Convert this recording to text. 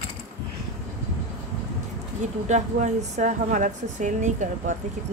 ये टूटा हुआ हिस्सा हम अलग से सेल नहीं कर पाते। कितने।